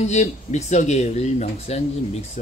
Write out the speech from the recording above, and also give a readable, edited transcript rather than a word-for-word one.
샌집 믹서기예요. 일명 샌집 믹서.